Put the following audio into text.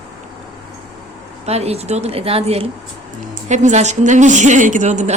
Bari iyi ki doğdun Eda diyelim. Hepimiz aşkım demeyin ki iyi ki doğdun.